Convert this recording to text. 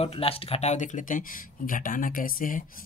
और लास्ट घटाव देख लेते हैं, घटाना कैसे है।